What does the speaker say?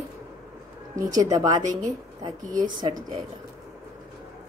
नीचे दबा देंगे ताकि ये सट जाएगा।